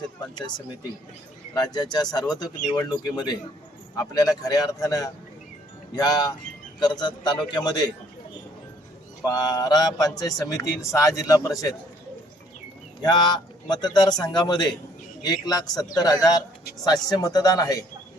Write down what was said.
पंचायत समिती राज्याच्या सार्वत्रिक निवडणुकीमध्ये आपल्याला खऱ्या अर्थानं ह्या कर्जत तालुक्यामध्ये 12 पंचायत समिती, 6 जिल्हा परिषद ह्या मतदारसंघामध्ये 1,70,700 मतदान आहे.